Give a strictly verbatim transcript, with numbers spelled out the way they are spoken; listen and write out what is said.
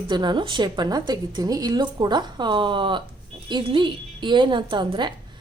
ಇದು ನಾನು ಶೇಪನ್ನು ತೆಗಿತೀನಿ. ಇಲ್ಲೂ ಕೂಡ ಇಲ್ಲಿ ಏನಂತ ಅಂದರೆ.